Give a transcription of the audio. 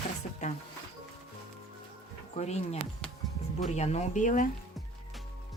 Красота. Коріння з бур'яну біле.